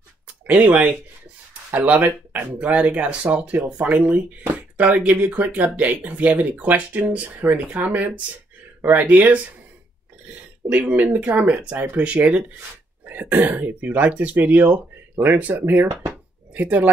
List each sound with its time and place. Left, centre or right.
0.5 s speech: right
10.7 s speech: right